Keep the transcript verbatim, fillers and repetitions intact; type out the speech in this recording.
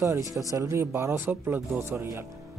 और इसका सैलरी बारह सौ प्लस दो सौ रियाल।